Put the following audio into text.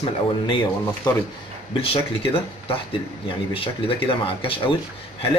الأولانية ولنفترض بالشكل كده تحت، يعني بالشكل ده كده مع ال cash out. هلاقي.